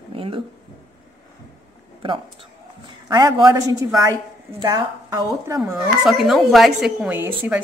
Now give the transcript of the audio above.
Vendo? Pronto. Aí agora a gente vai dar a outra mão, só que não vai ser com esse, vai